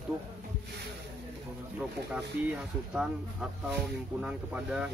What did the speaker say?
Provokasi, hasutan, atau himpunan kepada.